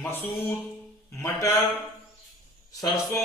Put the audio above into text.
मसूर, मटर, सरसों।